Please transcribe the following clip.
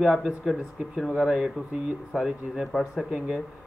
आप इसके डिस्क्रिप्शन वगैरह A to C सारी चीज़ें पढ़ सकेंगे।